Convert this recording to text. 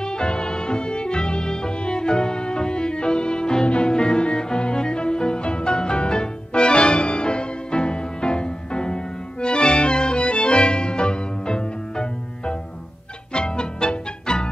(no speech)